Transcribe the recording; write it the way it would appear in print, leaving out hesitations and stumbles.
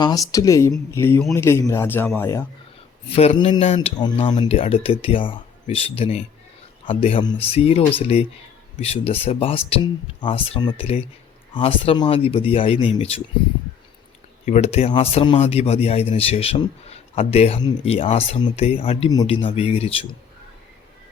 കാസ്റ്റിലെയും ലിയോണിലെയും രാജാവായ ഫെർഡിനാൻഡ് ഒന്നാമന്റെ അടുത്തെത്തിയ വിശുദ്ധനെ അദ്ദേഹം സീലോസിലെ വിശുദ്ധ സെബാസ്റ്റ്യൻ ആശ്രമത്തിലെ ആശ്രമാധിപതിയായി നിയമിച്ചു. ഇവിടുത്തെ ആശ്രമാധിപതിയായതിനു ശേഷം അദ്ദേഹം ഈ ആശ്രമത്തെ അടിമുടി നവീകരിച്ചു.